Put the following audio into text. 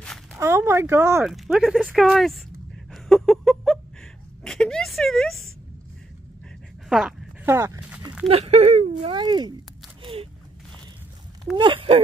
Oh my God, look at this, guys. Can you see this? Ha, ha. No way. No.